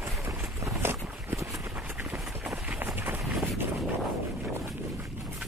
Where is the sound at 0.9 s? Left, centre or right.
Centre.